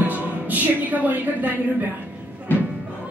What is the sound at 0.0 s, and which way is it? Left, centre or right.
Music, right.